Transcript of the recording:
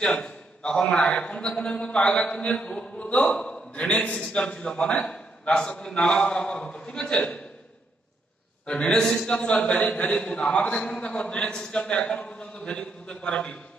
তখন মানে এখনকার দিনের মতো আগেকার দিনের রোডগুলোতেও ড্রেনেজ সিস্টেম ছিল, মানে রাস্তা থেকে নালা পারাপার হতো, ঠিক আছে? Drainage system are very very good. আমাদের এখানে দেখো, ড্রেনেজ সিস্টেমটা এখনো পর্যন্ত ভেরি গুড হতে পারেনি।